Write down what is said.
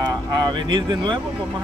A venir de nuevo, vamos.